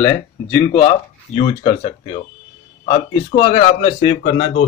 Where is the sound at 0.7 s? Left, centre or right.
Left.